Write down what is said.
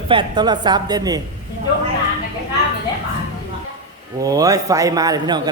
แฟลชโทรศัพท์เด้นี่ โอ้ย ไฟมาเลยพี่น้อง